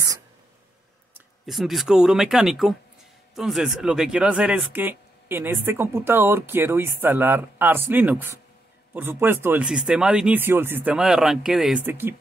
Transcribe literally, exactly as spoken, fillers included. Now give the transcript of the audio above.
Es un disco duro mecánico. Entonces, lo que quiero hacer es que en este computador quiero instalar Arch Linux. Por supuesto, el sistema de inicio, el sistema de arranque de este equipo.